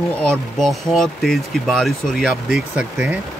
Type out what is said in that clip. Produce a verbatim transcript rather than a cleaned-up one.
और बहुत तेज की बारिश हो रही है, आप देख सकते हैं।